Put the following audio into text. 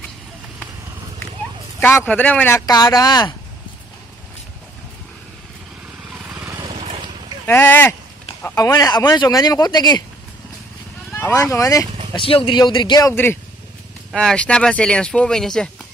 ꯀꯥꯞꯈ꯭ꯔꯗ꯭ꯔꯦ ꯃꯣꯏꯅ ꯀꯥꯔꯗ ꯍꯥ? ꯑꯃꯅ ꯆꯣꯡꯉꯅꯤ ꯃꯀꯣꯛꯇꯒꯤ꯫ ꯑꯃꯅ ꯆꯣꯡꯉꯅꯤ꯫ ꯑꯁꯤ ꯌꯧꯗ꯭ꯔꯤ, ꯌꯧꯗ꯭ꯔꯤ, ꯒꯦꯠ ꯌꯧꯗ꯭ꯔꯤ꯫ ꯁ꯭ꯅꯥꯏꯄꯔ ꯆꯦꯂꯦꯟꯖ ꯄꯣꯕꯩꯅꯦ ꯁꯦ꯫